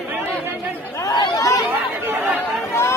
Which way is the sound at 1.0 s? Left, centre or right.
Left.